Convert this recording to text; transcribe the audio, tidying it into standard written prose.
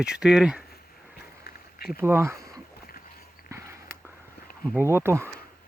4 тепла. Болото.